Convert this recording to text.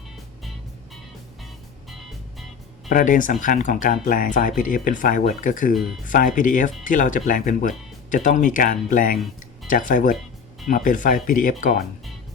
ประเด็นสำคัญของการแปลงไฟล์ PDF เป็นไฟล์ Word ก็คือไฟล์ PDF ที่เราจะแปลงเป็น Word จะต้องมีการแปลงจากไฟล์ Word มาเป็นไฟล์ PDF ก่อน